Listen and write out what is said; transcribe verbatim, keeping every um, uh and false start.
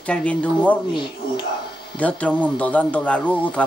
Estás viendo un ovni de otro mundo, dando la luz.